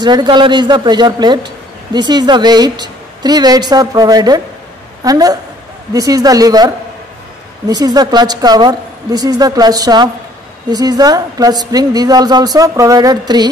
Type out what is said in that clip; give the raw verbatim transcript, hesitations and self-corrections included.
Red color is the pressure plate. This is the weight. Three weights are provided, and this is the lever. This is the clutch cover. This is the clutch shaft. This is the clutch spring. These are also provided three.